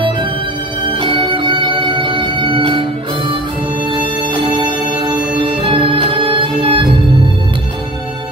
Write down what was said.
(no speech)